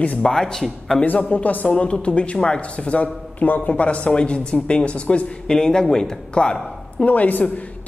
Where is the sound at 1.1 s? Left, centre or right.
Left.